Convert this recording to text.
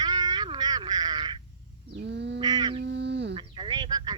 ามงามหา อืม มันก็เลยพากัน